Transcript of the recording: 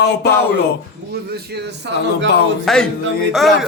Paulo. Budzę się ze Sano Paulo. Ej, ej,